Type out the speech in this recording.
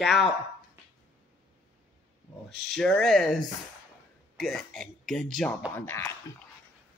Out. Well, sure is. Good and good job on that.